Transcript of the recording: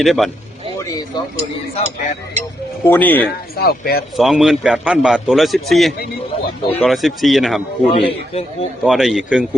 ได้บัตร คู่นี้สองตัวนี้28 คู่นี้ 28 28,000 บาทตัวละ14ตัวละ14นะครับคู่นี้ เครื่องคู่ ต่อได้อีกครึ่ง